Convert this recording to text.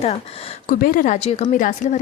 కుబేర రాజయోగం ఈ రాశుల వారికి.